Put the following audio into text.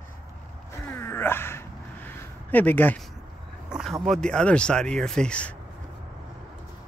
Hey, big guy. How about the other side of your face?